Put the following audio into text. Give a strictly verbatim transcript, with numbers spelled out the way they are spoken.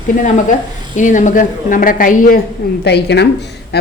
പിന്നെ നമുക്ക് ഇനി നമുക്ക് നമ്മുടെ കൈ തയ്ക്കണം.